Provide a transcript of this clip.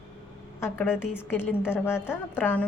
అక్కడ తీసుకెళ్ళిన తర్వాత ప్రాణం.